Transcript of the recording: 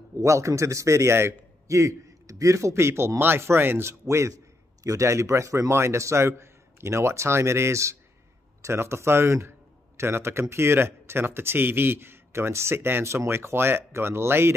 Welcome to this video. You, the beautiful people, my friends, with your daily breath reminder. So, you know what time it is. Turn off the phone, turn off the computer, turn off the TV, go and sit down somewhere quiet, go and lay